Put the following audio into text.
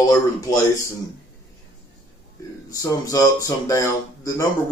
All over the place, and some's up, some down. The number